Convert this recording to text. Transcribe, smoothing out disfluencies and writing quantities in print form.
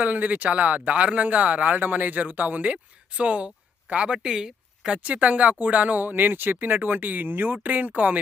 అనేవి చాలా దారుణంగా రాలడం అనేది జరుగుతూ ఉంది. సో కాబట్టి ఖచ్చితంగా కూడాను నేను చెప్పినటువంటి న్యూట్రిన్.